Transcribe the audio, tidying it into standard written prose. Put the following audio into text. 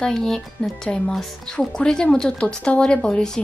体に塗っちゃいます。そう、これでもちょっと伝われば嬉しい。